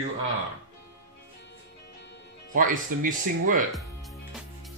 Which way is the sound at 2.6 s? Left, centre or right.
Right.